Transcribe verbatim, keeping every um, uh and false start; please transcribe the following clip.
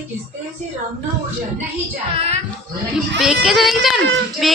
কি পেকেছে দেখছেন?